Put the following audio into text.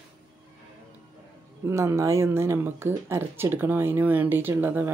നന്നായി ഒന്ന് നമുക്ക് അരച്ചെടുക്കണം. അതിന് വേണ്ടിയിട്ടുള്ളത്.